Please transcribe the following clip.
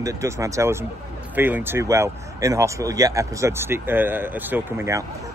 That Dutch Mantell isn't feeling too well in the hospital, yet episodes are still coming out.